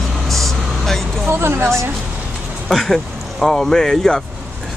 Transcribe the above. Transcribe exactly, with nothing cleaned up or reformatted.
How you doing? Hold on, Amelia. Oh man, you got.